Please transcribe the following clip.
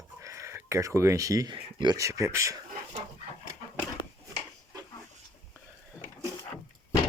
Kaszko gęsi i odsie pieprz.